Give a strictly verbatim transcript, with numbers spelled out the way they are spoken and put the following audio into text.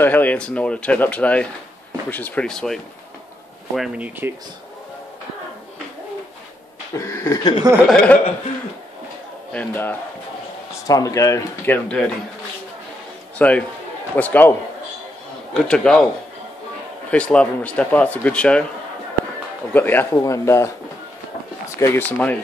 So Helly Hansen order turned up today, which is pretty sweet. Wearing my new kicks. And uh, it's time to go get them dirty. So let's go. Good to go. Peace, love and respect. It's a good show. I've got the apple and uh, let's go give some money to